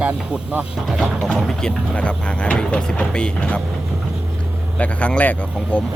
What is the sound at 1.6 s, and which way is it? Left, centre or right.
Speech, centre.